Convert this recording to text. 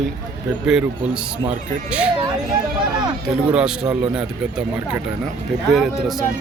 Pebbair bulls market, Telugu రాష్ట్రాల్లోనే అతిపెద్ద market అయిన పెబ్బేరు ఎద్దుల సంత.